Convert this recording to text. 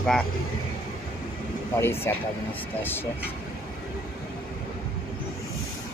Policja pewnie też jest.